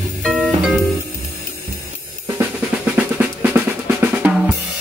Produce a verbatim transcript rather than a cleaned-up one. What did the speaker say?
(no speech)